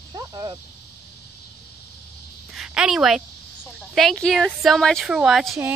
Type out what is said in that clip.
Shut up. Anyway, thank you so much for watching.